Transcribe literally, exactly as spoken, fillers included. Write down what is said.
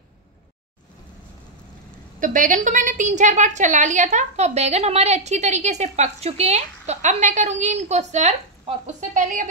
तो बैगन को मैंने तीन चार बार चला लिया था, तो बैगन हमारे अच्छी तरीके से पक चुके हैं। तो अब मैं करूंगी इनको सर्व, और उससे पहले अब।